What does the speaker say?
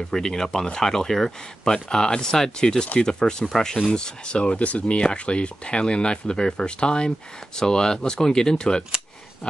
Reading it up on the title here, but I decided to just do the first impressions. So this is me actually handling the knife for the very first time. So let's go and get into it.